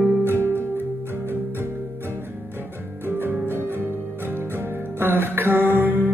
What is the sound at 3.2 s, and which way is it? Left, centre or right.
Music, right.